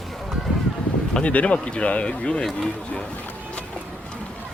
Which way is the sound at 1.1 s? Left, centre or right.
Left.